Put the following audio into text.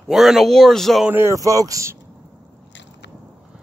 We're in a war zone here, folks.